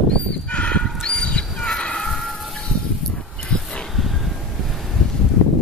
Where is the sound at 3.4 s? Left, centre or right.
Centre.